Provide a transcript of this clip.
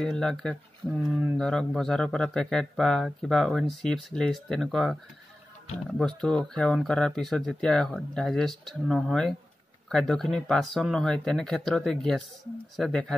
যিবিলাকে ধৰক বজাৰৰ পৰা পেকেট বা কিবা অইন চিপছ, লেইজ তেনেকুৱা বস্তু সেৱন কৰাৰ পিছত যেতিয়া ডাইজেষ্ট নহয়, খাদ্যখিনি পাচন নহয়, তেনে ক্ষেত্ৰতে গেছে দেখা।